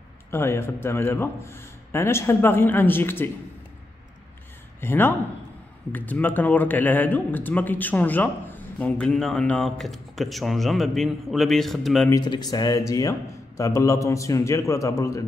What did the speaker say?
ها هي خدامه دابا. أنا شحال باغي injecter هنا؟ قد ما كنوريك على هادو قد ما كيتشونجا. Donc قلنا ان كتشونجا ما بين ولا بغيتي تخدمها matrix عادية تعبر la tension ديالك ولا تعبر.